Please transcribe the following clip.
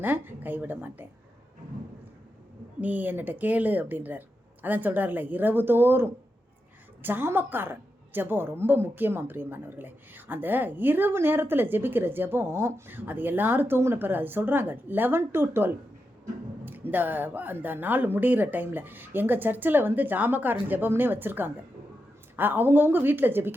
கைவிட மாட்டேன், நீ என்னட்ட கேளு அப்படின்றார். அதான் சொல்கிறார்ல, இரவு தோறும் ஜாமக்காரன் ஜெபம் ரொம்ப முக்கியமாக பிரியமானவர்களே. அந்த இரவு நேரத்தில் ஜெபிக்கிற ஜெபம் அது எல்லாரும் தூங்கின பிறகு அது சொல்கிறாங்க 11 to 12 அந்த நாள் முடிகிற டைமில் எங்கள் சர்ச்சில் வந்து ஜாமக்காரன் ஜெபம்னே வச்சுருக்காங்க. அவங்கவுங்க வீட்டில் ஜெபிக்க.